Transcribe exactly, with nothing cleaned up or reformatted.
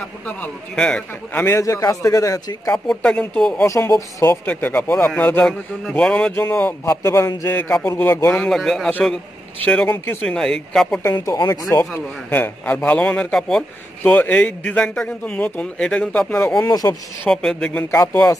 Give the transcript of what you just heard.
হ্যাঁ, আমি এই যে কাছ থেকে দেখাচ্ছি, কাপড়টা কিন্তু অসম্ভব সফট একটা কাপড়। আপনারা যারা গরমের জন্য ভাবতে পারেন যে কাপড়গুলো গরম লাগবে, আসলে সেরকম কিছুই না, এই কাপড়টা কিন্তু অনেক সফট। হ্যাঁ, আর ভালো মানের কাপড়। তো এই ডিজাইনটা কিন্তু নতুন, এটা কিন্তু আপনারা অন্য সব শপে দেখবেন কাতোয়া।